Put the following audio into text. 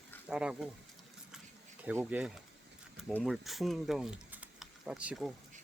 딸하고 계곡에 몸을 풍덩 빠치고.